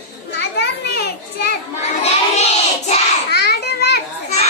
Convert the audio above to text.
Mother Nature. Mother Nature. Hard work.